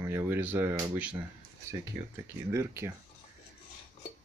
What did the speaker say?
Я вырезаю обычно всякие вот такие дырки.